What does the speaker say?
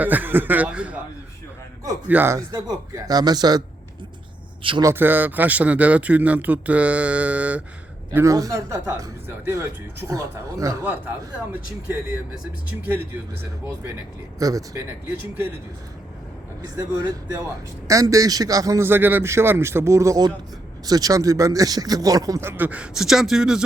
Tabir var. Bir şey yok aynen. Gök. Ya. Bizde gök yani. Ya mesela çikolataya kaç tane deve tüyünden tut bilmem. Yani onlar da tabii bizde var. Deve tüyü, çikolata onlar var tabii de ama çimkeliye mesela biz çimkeli diyoruz mesela boz benekli. Evet. Benekliye çimkeli diyoruz. Yani bizde böyle devam işte. En değişik aklınıza gelen bir şey var mı işte burada o sıçan tüyü, ben de eşektim korkumdan. Sıçan tüyünüz.